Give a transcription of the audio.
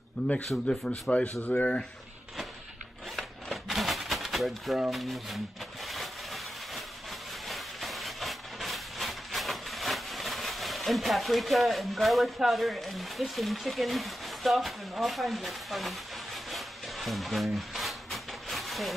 The mix of different spices there. Breadcrumbs and paprika and garlic powder and fish and chicken stuff and all kinds of fun things.